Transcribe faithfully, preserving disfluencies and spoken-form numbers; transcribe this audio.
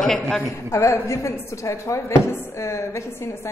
Okay, okay. Aber wir finden es total toll. Welches, äh, welche Szene ist deine?